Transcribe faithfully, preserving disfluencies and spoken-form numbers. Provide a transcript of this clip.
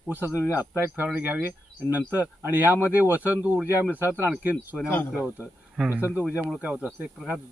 ऊसाचं म्हणजे आत्ता एक फवारणी घ्यावी आणि नंतर आणि यामध्ये वसंत ऊर्जा मिसळा तर आणखीन सोन्यावर होतं. हम्म. वसंत ऊर्जामुळे काय होतं असतं, एक प्रकार.